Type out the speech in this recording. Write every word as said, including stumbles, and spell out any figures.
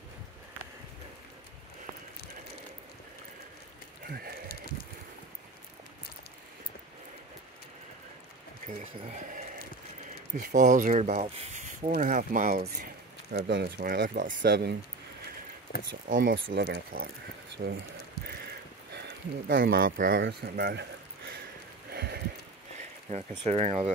Okay, so these falls are about four and a half miles I've done this morning. I left about seven. It's almost eleven o'clock. So about a mile per hour, it's not bad. You know, considering all the